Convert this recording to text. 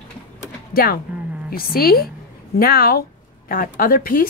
Down. You see? Now, that other piece.